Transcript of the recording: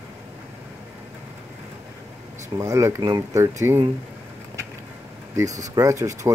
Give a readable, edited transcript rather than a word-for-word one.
It's my lucky number 13. Diesel Scratchers,